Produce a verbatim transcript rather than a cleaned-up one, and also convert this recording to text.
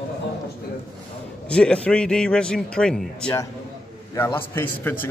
Is it a three D resin print? Yeah. Yeah, last piece is printing.